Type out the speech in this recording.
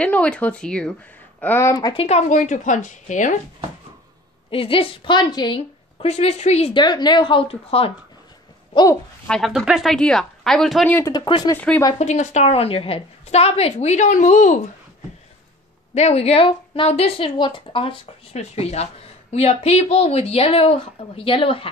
Didn't know it hurts you. I think I'm going to punch him. Is this punching? Christmas trees don't know how to punch. Oh, I have the best idea. I will turn you into the Christmas tree by putting a star on your head. Stop it! We don't move! There we go. Now this is what us Christmas trees are. We are people with yellow hats.